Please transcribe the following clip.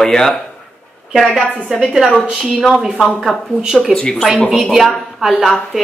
Che ragazzi, se avete la Roccino vi fa un cappuccio che sì, fa invidia al latte.